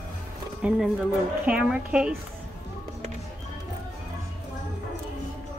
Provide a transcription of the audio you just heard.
And then the little camera case.